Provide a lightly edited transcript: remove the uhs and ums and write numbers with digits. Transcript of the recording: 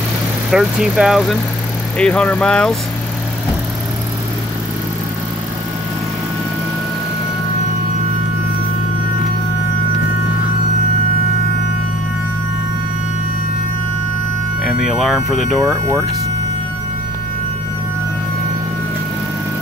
13,800 miles. And the alarm for the door works.